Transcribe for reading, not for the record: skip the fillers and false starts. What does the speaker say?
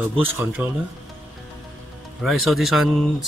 Boost controller. Right, so this one